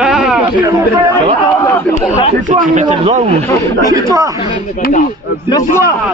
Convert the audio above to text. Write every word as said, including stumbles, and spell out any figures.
C'est toi. Tu pété le doigt ou? C'est toi. C'est toi.